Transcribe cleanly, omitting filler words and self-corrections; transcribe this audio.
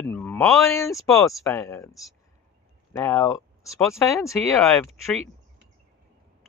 Morning, sports fans. Now, sports fans, here I've treat.